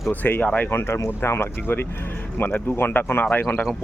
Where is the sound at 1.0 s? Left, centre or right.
Left.